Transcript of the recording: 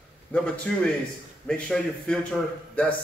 Number two is make sure you filter that.